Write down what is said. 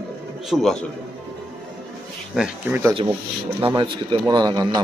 すぐ忘れる。ね、君たちも名前つけてもらわなあかんな。